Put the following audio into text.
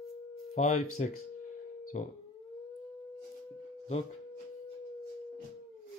5, 6. So look.